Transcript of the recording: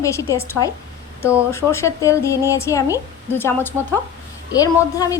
বেশি টেস্ট হয়। তো সর্ষের তেল দিয়ে নিয়েছি আমি 2 চামচ মতো। এর মধ্যে আমি